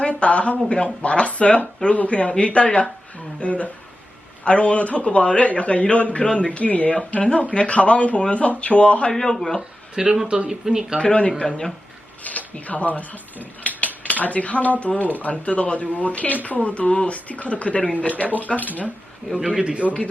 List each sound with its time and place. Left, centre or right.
0.0 s a man's voice: left
9.6 s speech: centre
10.9 s a man's voice: centre
12.2 s speech: left
14.1 s a man's voice: left
19.2 s a man's voice: right